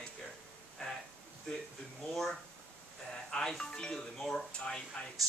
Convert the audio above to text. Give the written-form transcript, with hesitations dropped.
The more I feel, the more I